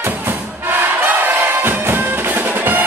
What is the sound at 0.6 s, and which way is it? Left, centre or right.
Music, right.